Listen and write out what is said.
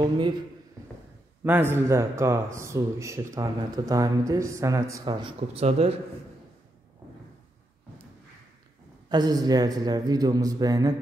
Olmayıb. Mənzildə qaz, su, işıq təminatı daimidir. Sənəd çıxarış kupçadır. Əziz izləyicilər, videomuzu bəyənək.